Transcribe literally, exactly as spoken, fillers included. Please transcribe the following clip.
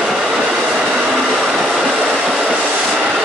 (no speech)